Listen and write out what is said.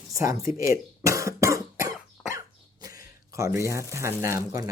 31 ขออนุญาตทานน้ำก่อนนะ